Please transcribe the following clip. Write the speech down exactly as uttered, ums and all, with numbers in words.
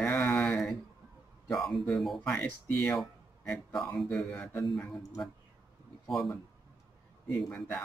Chọn từ một file ét tê lờ hoặc chọn từ trên màn hình mình, phôi mình. Ví dụ bạn tạo.